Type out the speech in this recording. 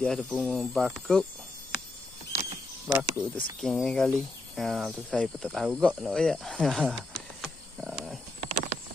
Dia ada pun barcode. Barcode untuk scan kali. Ha, tu sayo pun tok tahu gak nok royak. Ha.